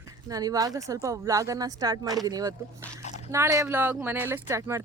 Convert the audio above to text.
ನಾನು ಇವಾಗ ಸ್ವಲ್ಪ ವ್ಲಾಗನ್ನು ಸ್ಟಾರ್ಟ್ ಮಾಡಿದ್ದೀನಿ ಇವತ್ತು. ನಾಳೆ ವ್ಲಾಗ್ ಮನೆಯಲ್ಲೇ ಸ್ಟಾರ್ಟ್ ಮಾಡ್ತೀನಿ.